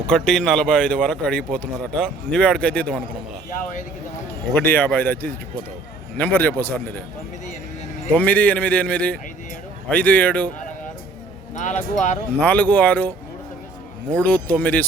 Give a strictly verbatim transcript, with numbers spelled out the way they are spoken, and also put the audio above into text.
ఒకటి నలభై ఐదు వరకు అడిగిపోతున్నారట. నువ్వే ఆడికైతే ఇద్దాం అనుకున్నాం మళ్ళా. ఒకటి యాభై ఐదు అయితే ఇచ్చిపోతావు. నెంబర్ చెప్పు సార్ నీది. తొమ్మిది ఎనిమిది ఎనిమిది ఐదు ఏడు నాలుగు ఆరు నాలుగు ఆరు మూడు తొమ్మిది.